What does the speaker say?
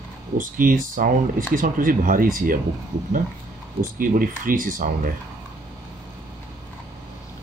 उसकी साउंड, इसकी साउंड थोड़ी सी भारी सी है बुक ना, उसकी बड़ी फ्री सी साउंड है।